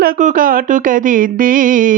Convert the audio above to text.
కాటుకదిద్ది.